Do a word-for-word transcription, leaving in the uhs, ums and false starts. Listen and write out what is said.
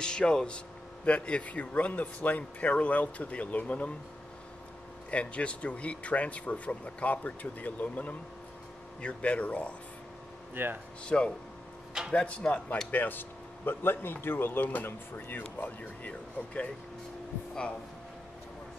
Shows that if you run the flame parallel to the aluminum and just do heat transfer from the copper to the aluminum, you're better off. Yeah. So that's not my best, but let me do aluminum for you while you're here, okay? Um,